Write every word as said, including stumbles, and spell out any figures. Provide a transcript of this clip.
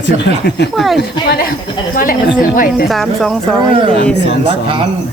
ว้าย มาแล้วมาแล้วมันเสื่องไว้แต่ สามสองสองอีหลี หลักฐาน